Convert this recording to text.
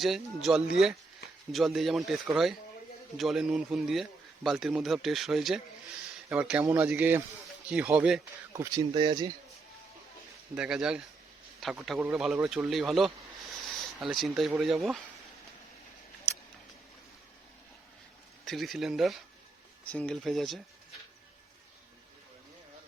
জল দিয়ে যেমন টেস্ট করা হয়, জলে নুন ফুন দিয়ে বালতির মধ্যে সব টেস্ট হয়েছে। এবার কেমন আজকে কি হবে খুব চিন্তায় আছি, দেখা যাক। ঠাকুর ঠাকুর করে ভালো করে চললেই ভালো, তাহলে চিন্তায় পড়ে যাব। 3 cylinder single phase আছে।